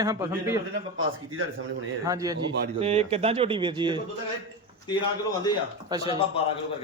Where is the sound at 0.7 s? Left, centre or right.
Right.